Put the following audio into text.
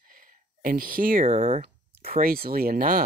And here, crazily enough,